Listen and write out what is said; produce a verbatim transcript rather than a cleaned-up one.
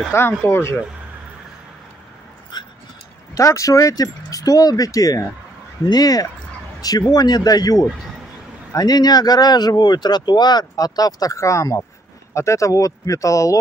Там тоже. Так что эти столбики ничего не дают. Они не огораживают тротуар от автохамов. От этого вот металлолома.